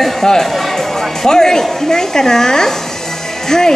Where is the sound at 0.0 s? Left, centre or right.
Centre.